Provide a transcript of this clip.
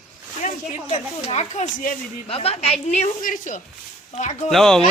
કેમ કીર્તન તું રાખસ એવી રીતે? બાબા કાઢને શું કરશો? લાવો.